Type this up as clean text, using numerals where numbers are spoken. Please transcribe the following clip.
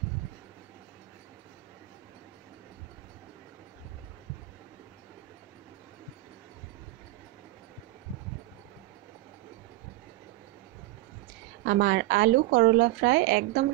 আমার আলু করলা ফ্রাই একদম।